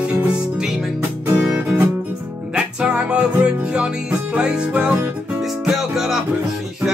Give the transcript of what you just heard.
She was steaming. And that time over at Johnny's place, well, this girl got up and she shouted.